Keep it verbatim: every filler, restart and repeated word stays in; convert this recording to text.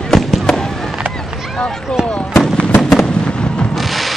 Oh, cool.